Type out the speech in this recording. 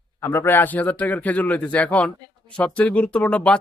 আমরা প্রায় 80,000 টাকার খেজুর লইতেছি। এখন সবচেয়ে গুরুত্বপূর্ণ।